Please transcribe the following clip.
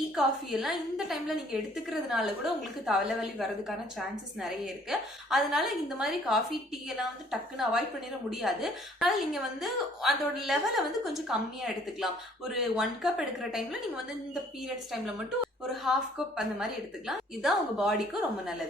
Tea, coffee எல்லாம் இந்த டைம்ல நீங்க எடுத்துக்கிறதுனால கூட உங்களுக்கு தலைவலி வர்றதுக்கான சான்சஸ் நிறைய இருக்கு. அதனால இந்த மாதிரி காஃபி, டீ எல்லாம் வந்து டக்குன்னு அவாய்ட் பண்ணிட முடியாது. அதனால நீங்க வந்து அதோட லெவலை வந்து கொஞ்சம் கம்மியா எடுத்துக்கலாம். ஒரு 1 கப் எடுக்கிற டைம்ல நீங்க வந்து இந்த பீரியட்ஸ் டைம்ல மட்டும் ஒரு ஹாஃப் கப் அந்த மாதிரி எடுத்துக்கலாம். இதுதான் உங்க பாடிக்கும் ரொம்ப நல்லது.